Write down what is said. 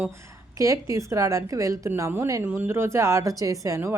Cake తీసుకురావడానికి వెళ్తున్నాము. నేను ముందు రోజే ఆర్డర్ చేశాను.